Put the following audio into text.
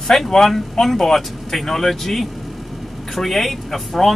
FendtONE onboard technology create a front